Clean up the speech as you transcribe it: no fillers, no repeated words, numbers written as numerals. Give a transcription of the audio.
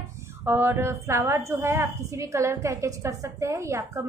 और फ्लावर जो है आप किसी भी कलर का अटैच कर सकते हैं, ये आपका।